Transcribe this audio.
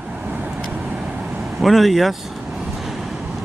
Buenos días.